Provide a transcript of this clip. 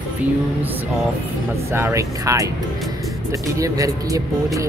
Views of Mazar-e-Quaid. तो TDF घर की ये पूरी।